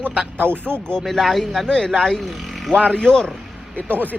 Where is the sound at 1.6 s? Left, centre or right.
Centre.